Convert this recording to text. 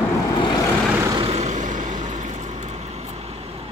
(no speech)